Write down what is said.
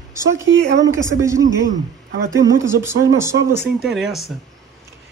Só que ela não quer saber de ninguém. Ela tem muitas opções, mas só você interessa.